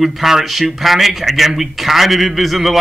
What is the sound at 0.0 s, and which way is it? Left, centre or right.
A man's voice, centre.